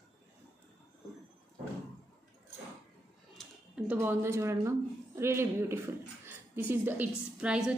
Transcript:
ఎంత బాగుందో చూడండి ma'am, really beautiful. This is the its price.